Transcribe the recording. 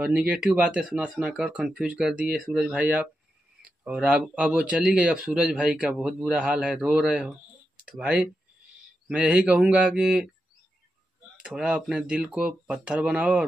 Negative बातें सुना सुना कर कंफ्यूज कर दिए सूरज भाई आप। और अब वो चली गई, अब सूरज भाई का बहुत बुरा हाल है, रो रहे हो। तो भाई मैं यही कहूँगा कि थोड़ा अपने दिल को पत्थर बनाओ।